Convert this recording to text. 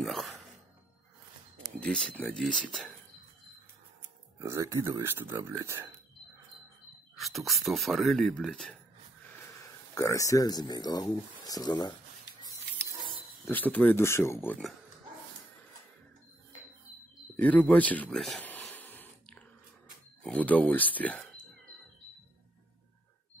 Нахуй. 10 на 10. Закидываешь туда, блядь, штук 100 форелей, блядь. Карася, змееголову, сазана. Да что твоей душе угодно. И рыбачишь, блядь, в удовольствие.